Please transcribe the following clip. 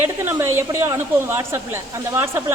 எடுத்து நம்ம எப்படியோ அனுப்புவோம் வாட்ஸ்அப்பில். அந்த வாட்ஸ்அப்பில்.